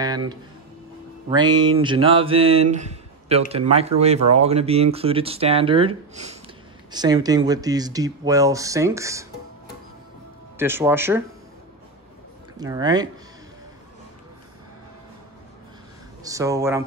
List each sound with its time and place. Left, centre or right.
0.0 s speech: centre
10.6 s speech: centre
12.5 s speech: centre
16.3 s speech: centre